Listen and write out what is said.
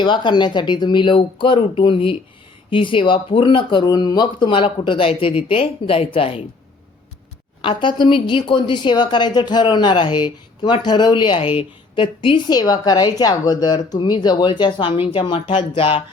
सेवा करण्यासाठी तुम्ही लवकर उठून ही ही सेवा पूर्ण करून मग तुम्हाला कुठं जायचं आहे तिथे जायचं आहे. आता तुम्ही जी कोणती सेवा करायचं ठरवणार आहे किंवा ठरवली आहे, तर ती सेवा करायच्या अगोदर तुम्ही जवळच्या स्वामींच्या मठात जा.